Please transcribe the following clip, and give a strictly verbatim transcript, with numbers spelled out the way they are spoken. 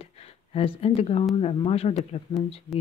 has undergone a major development.